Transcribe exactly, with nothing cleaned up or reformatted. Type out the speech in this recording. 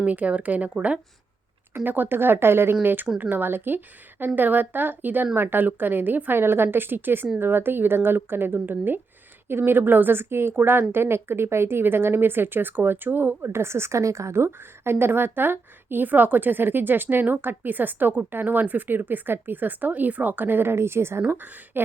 మీకు ఎవరికైనా కూడా, అంటే కొత్తగా టైలరింగ్ నేర్చుకుంటున్న వాళ్ళకి. అండ్ తర్వాత ఇదన్నమాట లుక్ అనేది ఫైనల్గా, అంటే స్టిచ్ చేసిన తర్వాత ఈ విధంగా లుక్ అనేది ఉంటుంది. ఇది మీరు బ్లౌజెస్కి కూడా అంతే, నెక్ డీప్ అయితే ఈ విధంగానే మీరు సెట్ చేసుకోవచ్చు, డ్రెస్సెస్కనే కాదు. అండ్ తర్వాత ఈ ఫ్రాక్ వచ్చేసరికి జస్ట్ నేను cut పీసెస్తో కుట్టాను. One fifty rupees cut పీసెస్తో ఈ ఫ్రాక్ అనేది రెడీ చేశాను.